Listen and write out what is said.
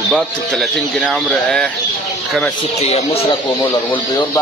البط ب 30 جنيه، عمر إيه 5 6 أيام، مشرك ومولر. وال pure.